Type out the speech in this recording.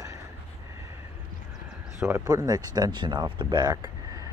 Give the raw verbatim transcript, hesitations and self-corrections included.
So I put an extension off the back.